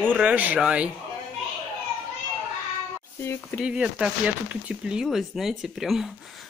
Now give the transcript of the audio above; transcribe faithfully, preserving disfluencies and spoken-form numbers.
Урожай. Привет. Так, я тут утеплилась, знаете, прям.